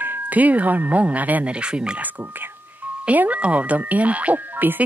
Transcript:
Pu har många vänner i Sjumilaskogen. En av dem är en hoppig.